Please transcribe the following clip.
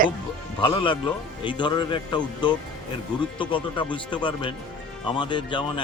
খুব ভালো লাগলো এই ধরনের একটা উদ্যোগ, এর গুরুত্ব কতটা বুঝতে পারবেন। আমাদের যেমন।